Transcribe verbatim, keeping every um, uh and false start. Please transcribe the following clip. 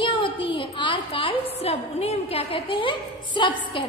होती हैं, are called shrub, उन्हें हम क्या कहते हैं? श्रब्स कहते हैं।